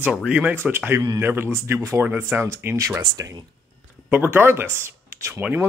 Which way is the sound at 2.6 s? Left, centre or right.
Right.